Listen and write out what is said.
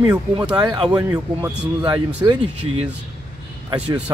حکوٗمت آیہِ، عوٲمی حکوٗمتس منٛز آیہِ یِم سٲری چیٖز اَسہِ۔